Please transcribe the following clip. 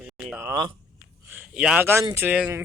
야간 주행.